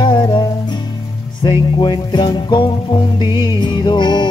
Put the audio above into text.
Se encuentran confundidos.